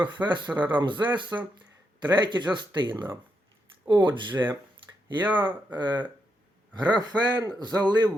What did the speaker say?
Професора Рамзеса, третя частина. Отже, я графен залив.